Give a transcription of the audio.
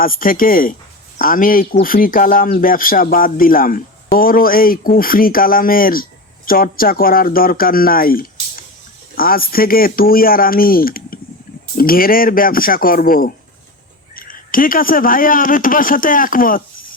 আজ থেকে আমি এই কুফরি কালাম ব্যবসা বাদ দিলাম। তোরও এই কুফরি কালামের চর্চা করার দরকার নাই। আজ থেকে তুই আর আমি ঘেরের ব্যবসা করব। ঠিক আছে ভাইয়া, আমি তোমার সাথে একমত।